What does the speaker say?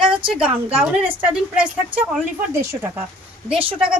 এটা হচ্ছে gown, গাউনের starting price থাকছে অনলি ফর 150 টাকা, 150 টাকা।